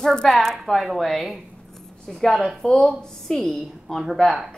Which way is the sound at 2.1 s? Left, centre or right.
Centre.